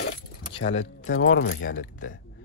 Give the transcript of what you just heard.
Kalitda bormi kalitda?